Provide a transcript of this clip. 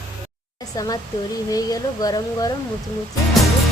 আমার তৈরি হয়ে গেল গরম গরম মুচমুচে আলুর।